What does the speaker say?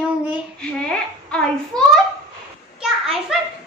होंगे। हैं आईफोन? क्या आईफोन?